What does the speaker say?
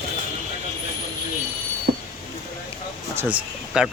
আচ্ছা।